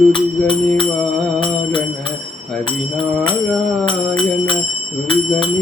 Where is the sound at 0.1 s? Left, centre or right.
Centre.